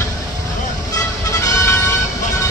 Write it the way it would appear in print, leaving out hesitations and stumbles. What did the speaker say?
(no speech)